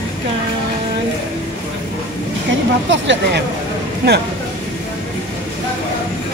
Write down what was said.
Ikan. Ikan ni berapa sedap ni? Nah.